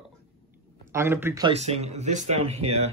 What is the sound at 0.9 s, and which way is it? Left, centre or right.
Speech, centre.